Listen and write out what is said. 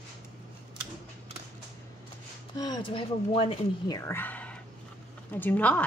Oh, do I have a 1 in here? I do not.